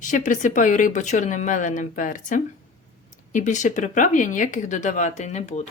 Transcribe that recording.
Ще присипаю рибу чорним меленим перцем. І більше приправ я ніяких додавати не буду.